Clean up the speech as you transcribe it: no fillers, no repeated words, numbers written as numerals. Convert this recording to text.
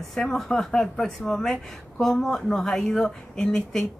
Hacemos al próximo mes cómo nos ha ido en este.